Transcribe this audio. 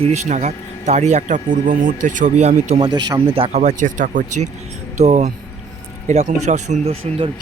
30 নাগাদ, তারই একটা পূর্ব মুহূর্তের ছবি আমি তোমাদের সামনে দেখাবার চেষ্টা করছি। তো এরকম সব সুন্দর সুন্দর।